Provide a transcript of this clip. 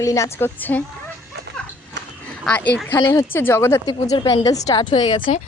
নাচ করছে। আর এখানে হচ্ছে জগদ্ধাত্রী পুজোর প্যান্ডেল স্টার্ট হয়ে গেছে।